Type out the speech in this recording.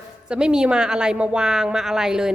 จะไม่มีมาอะไรมาวางมาอะไรเลย